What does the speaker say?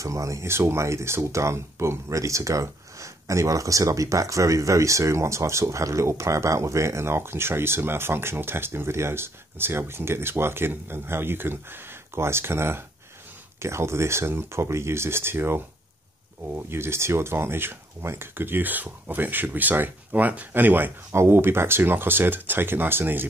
For money. It's all made, it's all done, boom, ready to go. Anyway, like I said, I'll be back very, very soon once I've sort of had a little play about with it, and I can show you some functional testing videos and see how we can get this working and how you guys can get hold of this and probably use this to your advantage or make good use of it, should we say. All right, anyway, I will be back soon. Like I said, take it nice and easy.